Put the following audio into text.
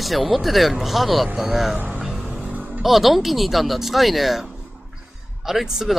信思ってたよりもハードだったね。あ、ドンキにいたんだ。近いね。歩いてすぐ。